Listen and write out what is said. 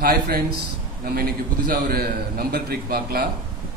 Hi friends, நம்ம இன்னைக்கு புதுசாக ஒரு நம்பர் ட்ரிக் பார்க்கலாம்.